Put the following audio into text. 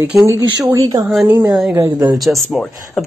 देखेंगे कि शो की कहानी में आएगा एक दिलचस्प मोड़। अब।